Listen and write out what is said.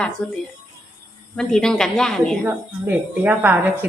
าสุดเนี่ย วันที่ 1 กันยาเนี่ย เลขเตี้ยเปล่าจะสิ